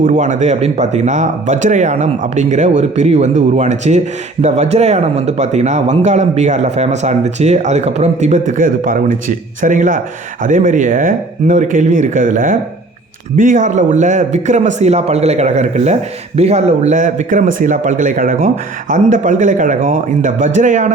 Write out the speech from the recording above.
உருவானது அப்படின்னு பார்த்தீங்கன்னா வஜ்ரயானம் அப்படிங்கிற ஒரு பிரிவு வந்து உருவானுச்சு. இந்த வஜ்ரயானம் வந்து பார்த்தீங்கன்னா வங்காளம் பீகாரில் ஃபேமஸாக இருந்துச்சு. அதுக்கப்புறம் திபெத்துக்கு அது பரவுனுச்சு. சரிங்களா? அதேமாதிரியே இன்னொரு கேள்வியும் இருக்குது அதில். பீகாரில் உள்ள விக்ரமசீலா பல்கலைக்கழகம் இருக்குல்ல, பீகாரில் உள்ள விக்ரமசீலா பல்கலைக்கழகம், அந்த பல்கலைக்கழகம் இந்த வஜ்ரயான